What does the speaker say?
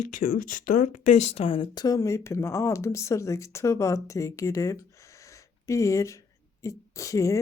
2, 3, 4, 5 tane tığımı ipimi aldım. Sıradaki tığ battıya girip 1, 2.